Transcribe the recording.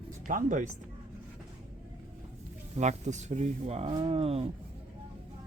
Plant-based. Lactose free. Wow.